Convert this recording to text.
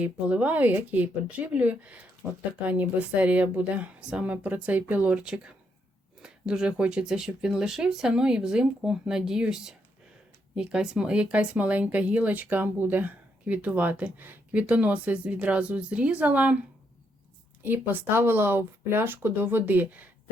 Її поливаю, як я її подживлюю. От така ніби серія буде саме про цей пілорчик. Дуже хочеться, щоб він лишився. Ну і взимку, надіюсь, якась маленька гілочка буде квітувати. Квітоноси відразу зрізала і поставила в пляшку до води.